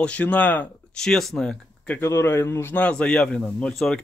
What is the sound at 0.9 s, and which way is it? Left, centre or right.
Speech, centre.